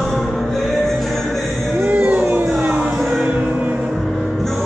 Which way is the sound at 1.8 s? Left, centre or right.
Right.